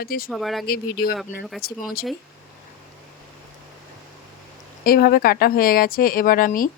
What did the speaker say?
যাতে সবার আগে ভিডিও আপনার কাছে পৌঁছায়। এইভাবে কাটা হয়ে গেছে। এবার আমি